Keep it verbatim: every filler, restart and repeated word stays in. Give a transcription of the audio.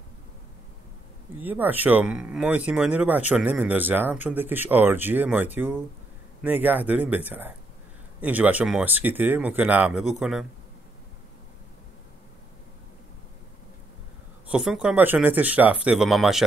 یه بچه ها Mighty Miner رو بچه ها نمیندازم چون deck ش R G، Mighty رو نگه داریم بهتره. اینجا بچه ها Musketeer ممکنه حمله بکنم. خب فکر کنم بچه ها نتش رفته و من.